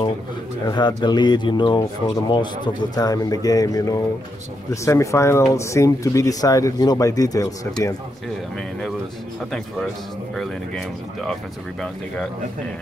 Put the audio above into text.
And had the lead, for the most of the time in the game. The semifinal seemed to be decided by details at the end. Yeah, I mean, it was, I think for us, early in the game, the offensive rebounds they got, and